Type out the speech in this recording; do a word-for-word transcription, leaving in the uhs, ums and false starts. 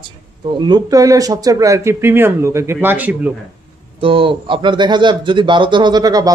তো লুকটা হলে সবচেয়ে আর কি প্রিমিয়াম লুক আর কি, ফ্ল্যাগশিপ লুক। হ্যাঁ। তো আপনার দেখা যায় যদি বারো তেরো হাজার টাকা।